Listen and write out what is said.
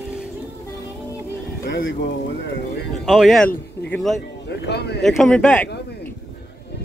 There they go over there. Oh yeah, you can let. They're coming. They're coming back. Coming.